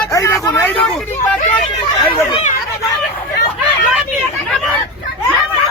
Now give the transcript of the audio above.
এই দেখুন, এই দেখুন, এই দেখুন।